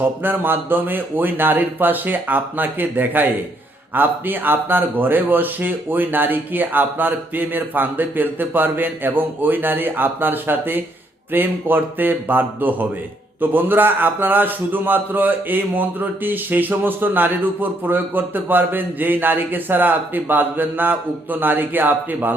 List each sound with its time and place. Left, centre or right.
0.0 s a man's voice: right